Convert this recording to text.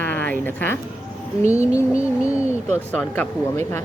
นะคะ นี่นี่นี่นี่ตัวอักษรกลับหัวไหมคะ